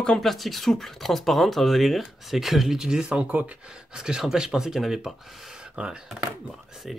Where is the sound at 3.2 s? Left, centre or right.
Right.